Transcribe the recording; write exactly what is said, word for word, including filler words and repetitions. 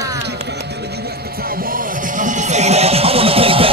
G five W S to Taiwan. Now who can say that? I wanna play back.